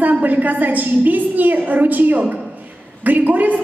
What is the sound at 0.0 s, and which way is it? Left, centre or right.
A woman's voice, right.